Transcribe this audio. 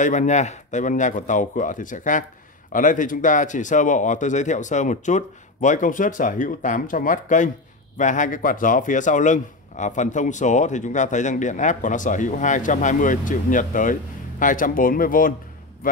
Tây Ban Nha của tàu khựa thì sẽ khác. Ở đây thì chúng ta chỉ sơ bộ, tôi giới thiệu sơ một chút với công suất sở hữu 800W kênh và hai cái quạt gió phía sau lưng. Ở phần thông số thì chúng ta thấy rằng điện áp của nó sở hữu 220, chịu nhiệt tới 240V.